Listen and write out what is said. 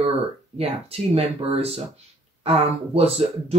Your team members was